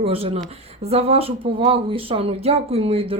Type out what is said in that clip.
Сережина, за вашу повагу і шану. Дякую, мої дорогі.